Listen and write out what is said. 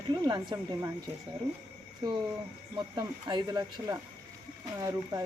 లంచం డిమాండ్ చేశారు. సో మొత్తం 5 లక్షల రూపాయలు.